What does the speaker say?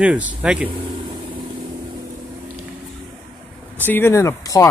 News. Thank you. See, even in a park.